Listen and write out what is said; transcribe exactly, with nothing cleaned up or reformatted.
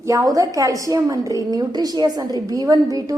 ಯಾವುದೇ ಕ್ಯಾಲ್ಸಿಯಂ ಅನ್ರಿ, ನ್ಯೂಟ್ರಿಷಿಯಸ್ ಅನ್ರಿ, B one B to.